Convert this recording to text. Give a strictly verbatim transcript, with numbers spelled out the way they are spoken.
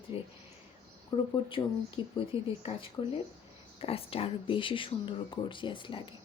ওর উপর চুমকি পুঁথি দিয়ে কাজ করলে কাজটা আরও বেশি সুন্দর ও গর্জিয়াস লাগে।